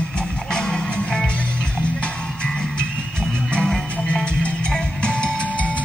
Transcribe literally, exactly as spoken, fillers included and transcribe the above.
(no speech)